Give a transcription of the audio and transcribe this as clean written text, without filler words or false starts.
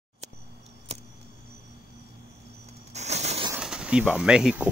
Viva Mexico.